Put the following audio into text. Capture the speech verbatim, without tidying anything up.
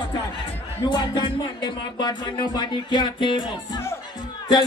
You want and man, them a bad man, nobody can tame us. Tell